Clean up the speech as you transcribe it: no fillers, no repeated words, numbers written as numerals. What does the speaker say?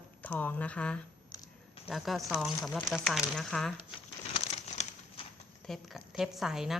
ทองนะคะ แล้วก็ซองสำหรับจะใส่นะคะ เทปใสนะ